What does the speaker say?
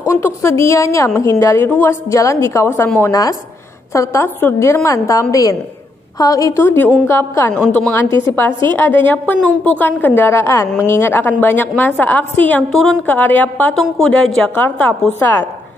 Untuk sedianya menghindari ruas jalan di kawasan Monas serta Sudirman Thamrin. Hal itu diungkapkan untuk mengantisipasi adanya penumpukan kendaraan mengingat akan banyak massa aksi yang turun ke area Patung Kuda Jakarta Pusat.